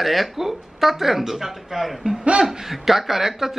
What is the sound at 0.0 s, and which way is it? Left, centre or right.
Speech, centre.